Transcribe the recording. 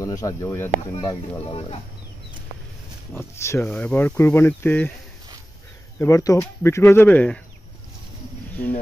সাহায্য হইয়া দিয়েছেন বাগিওয়ালার লাগে। আচ্ছা, এবার কুরবানিতে এবার তো বিক্রি করা যাবে?